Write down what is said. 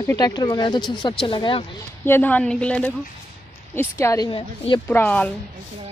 Tractor वगैरह तो सब चला गया। ये धान निकले देखो इस क्यारी में, ये पुराल।